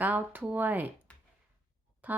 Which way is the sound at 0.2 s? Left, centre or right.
Right.